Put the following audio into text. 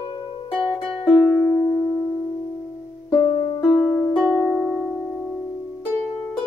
(no speech)